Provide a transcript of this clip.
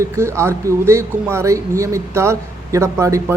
RP உதயகுமாரை நியமித்தார் எடப்பாடி.